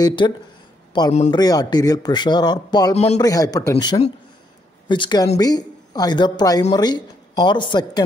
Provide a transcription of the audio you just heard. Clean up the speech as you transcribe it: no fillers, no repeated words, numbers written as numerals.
Pulmonary arterial pressure or pulmonary hypertension, which can be either primary or secondary.